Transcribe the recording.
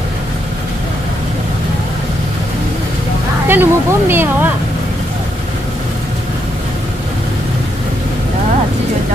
Cho nó mua bố mẹ hả ạ?